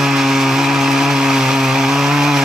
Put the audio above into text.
(no speech)